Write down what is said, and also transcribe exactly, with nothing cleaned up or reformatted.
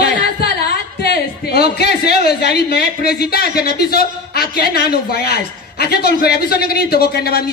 Nasala test. Orchestre oyo ezali, mais présidente na biso akei nano voyage, ake kolukela biso ndenge nini tokokende.